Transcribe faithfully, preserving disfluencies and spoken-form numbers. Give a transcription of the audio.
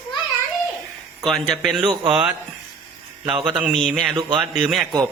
ก่อนจะเป็นลูกออส เราก็ต้องมีแม่ลูกออสหรือแม่กบ